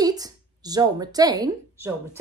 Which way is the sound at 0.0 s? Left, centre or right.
Centre.